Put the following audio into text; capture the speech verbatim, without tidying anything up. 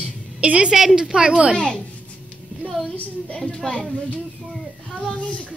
Is this the end of part one? No, this isn't the end of part one. We'll do four. How long is it?